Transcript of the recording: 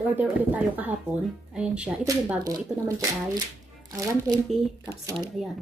Order ulit tayo kahapon. Ayan siya. Ito yung bago. Ito naman po ay 120 capsule. Ayan.